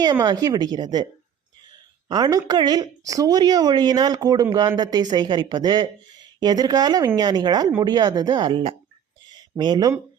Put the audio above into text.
விடுகிறது. அணுக்களில் சூரிய ஒளியினால் கூடும் காந்தத்தை சேகரிப்பது எதிர்கால விஞ்ஞானிகளால் முடியாதது அல்ல. மேலும்